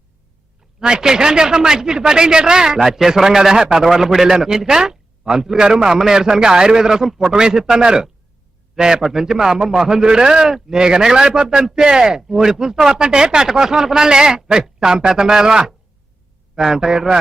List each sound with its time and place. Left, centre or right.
0.8 s speech: centre